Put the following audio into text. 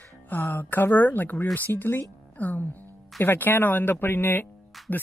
cover, like rear seat delete. If I can, I'll end up putting it the